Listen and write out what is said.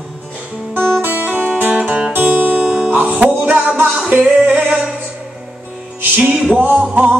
I hold out my hands, she won't.